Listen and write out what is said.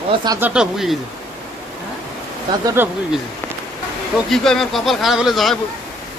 চার্জারটা ভুগিয়ে গেছে, চার্জারটা ভুগিয়ে গেছে। তো কি কয়, আমার কপাল খারাপ হলে যায়।